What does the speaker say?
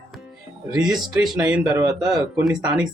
registration అయిన తర్వాత కొన్ని స్థానిక